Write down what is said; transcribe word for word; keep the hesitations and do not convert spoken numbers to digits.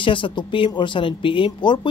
Siya sa two P M or sa nine P M or